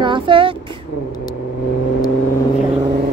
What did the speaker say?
Traffic. Okay.